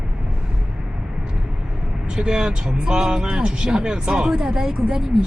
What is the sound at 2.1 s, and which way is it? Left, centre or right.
Speech, centre.